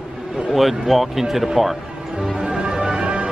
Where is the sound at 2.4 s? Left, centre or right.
Right.